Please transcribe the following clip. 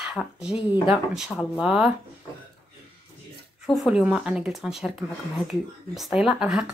جيدة ان شاء الله. شوفوا اليوم أنا قلت غنشارك معكم هاد البسطيله، راها.